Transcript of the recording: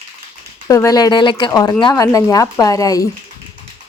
ഇപ്പോൾ ഇവലിടയിലൊക്കെ ഉറങ്ങാൻ വന്ന ഞാൻ പാരായി.